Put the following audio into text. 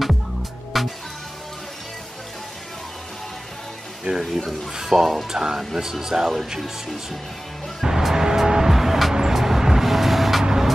It ain't even fall time. This is allergy season.